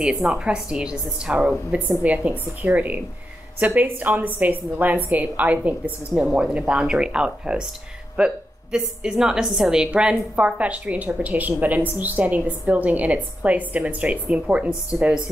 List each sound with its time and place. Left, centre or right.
0.0 s a woman's voice: centre